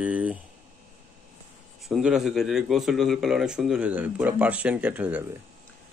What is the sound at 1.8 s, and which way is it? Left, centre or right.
Speech, centre.